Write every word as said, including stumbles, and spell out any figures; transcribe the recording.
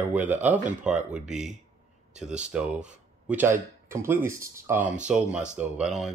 Where the oven part would be to the stove, which I completely um, sold my stove. I don't